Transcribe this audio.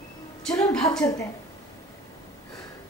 चलो हम भाग चलते हैं।